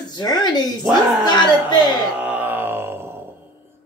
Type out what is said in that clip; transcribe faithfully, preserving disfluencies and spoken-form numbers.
Journey. She Wow. started that.